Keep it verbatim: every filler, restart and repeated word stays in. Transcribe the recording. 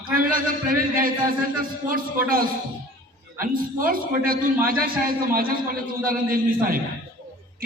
अकरावीला जर प्रवेश घ्यायचा असेल तर स्पोर्ट्स कोटा असतो आणि स्पोर्ट्स कोट्यातून माझ्या शाळेचं, माझ्याच कॉलेजचं उदाहरण देईल मी साहेब.